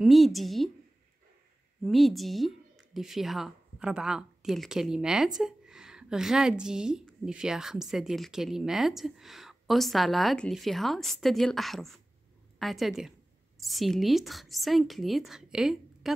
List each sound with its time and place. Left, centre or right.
0.0 s a woman's voice: centre
1.8 s a woman's voice: centre